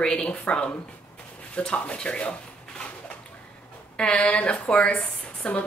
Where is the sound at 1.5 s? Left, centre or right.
Left.